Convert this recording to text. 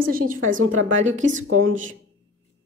A gente faz um trabalho que esconde.